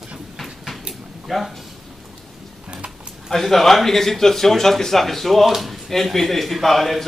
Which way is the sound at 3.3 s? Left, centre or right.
Centre.